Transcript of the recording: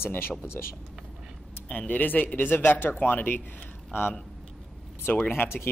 Initial position. And it is a vector quantity, so we're going to have to keep